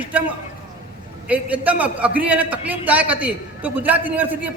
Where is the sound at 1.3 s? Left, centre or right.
Centre.